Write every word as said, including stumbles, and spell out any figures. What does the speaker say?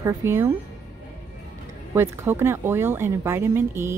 Perfume with coconut oil and vitamin E.